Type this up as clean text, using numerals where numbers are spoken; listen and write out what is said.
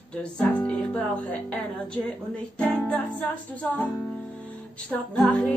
Du sagst, ich brauche Energy und ich denk, das sagst du so. Statt Nachrichten.